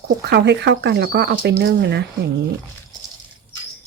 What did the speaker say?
คลุกเคล้าให้เข้ากันแล้วก็เอาไปนึ่งนะ อย่างนี้